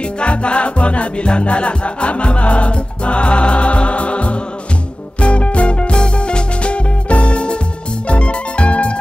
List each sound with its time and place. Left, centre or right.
0.2 s music: left